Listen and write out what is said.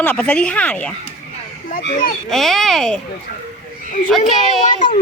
တော့ပါးစပ်ကြီးဟနေရအေး Okay.